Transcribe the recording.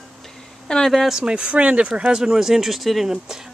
And I've asked my friend if her husband was interested in a